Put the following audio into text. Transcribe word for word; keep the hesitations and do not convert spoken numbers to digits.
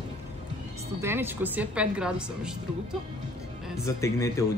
Студеничко си е пет градуса, между другото. Затегнете.